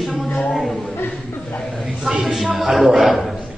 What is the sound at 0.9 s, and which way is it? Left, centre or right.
Chuckle, left.